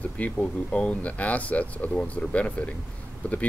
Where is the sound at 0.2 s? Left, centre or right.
Centre.